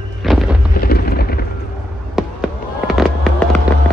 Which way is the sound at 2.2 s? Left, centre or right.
Centre.